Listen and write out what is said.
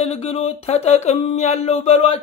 አገልግሎት ተጠቅሜያለሁ በሏቸው።